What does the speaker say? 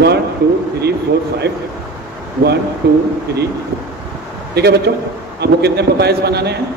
1 2 3 4 5, 1 2 3। ठीक है बच्चों, आपको कितने पपाइज बनाने हैं?